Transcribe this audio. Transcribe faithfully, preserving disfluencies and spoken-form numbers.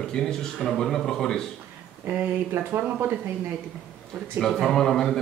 Κίνησης ώστε να μπορεί να προχωρήσει. Ε, η πλατφόρμα πότε θα είναι έτοιμη; Πότε Η πλατφόρμα αναμένεται.